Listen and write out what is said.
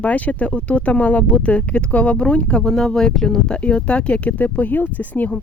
Бачите, отут мала бути квіткова брунька, вона виклюнута. І отак, як іти по гілці, снігом.